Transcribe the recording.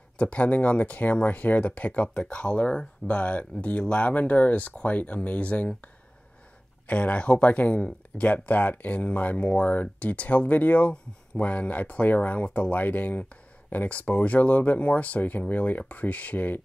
Depending on the camera here to pick up the color, but the lavender is quite amazing. And I hope I can get that in my more detailed video when I play around with the lighting and exposure a little bit more so you can really appreciate.